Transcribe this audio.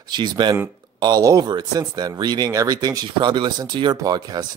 She's been all over it since then, reading everything. She's probably listened to your podcast.